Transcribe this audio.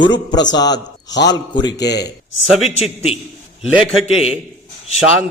ಗುರುಪ್ರಸಾದ್ ಹಾಲ್ಕುರಿಕೆ. ಸವಿಚಿತ್ತಿ, ಲೇಖಕಿ ಶಾಂತ.